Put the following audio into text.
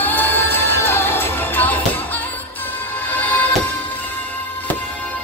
How far I'll go.